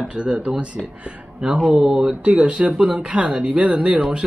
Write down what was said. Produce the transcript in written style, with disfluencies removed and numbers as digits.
值的东西。然后这个是不能看的，里边的内容是。